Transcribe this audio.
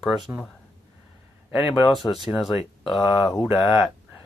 Person. Anybody else would have seen, I was like, who that?